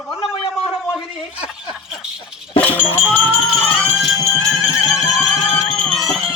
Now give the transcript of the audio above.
வண்ணமயமான மோகினி.